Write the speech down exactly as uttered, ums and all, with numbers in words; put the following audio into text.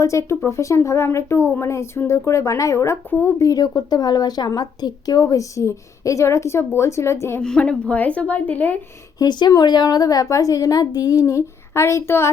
বলছে একটু প্রফেশনভাবে আমরা একটু মানে সুন্দর করে বানাই। ওরা খুব ভিডিও করতে ভালোবাসে আমার থেকেও বেশি। এই যে ওরা কী সব বলছিলো যে মানে ভয়েস ওভার দিলে হেসে মরে যাওয়ার মতো ব্যাপার, সেই জন্য আর দিইনি। আর এই তো।